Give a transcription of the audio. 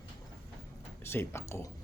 Safe ako.